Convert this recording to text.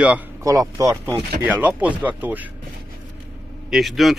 A kalaptartónk ilyen lapozgatós, és dönt.